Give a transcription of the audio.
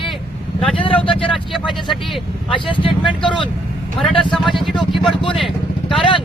राजेंद्र राऊतांच्या राजकीय फायद्यासाठी असे स्टेटमेंट करून मराठा समाजाची डोकी भडकू नये, कारण.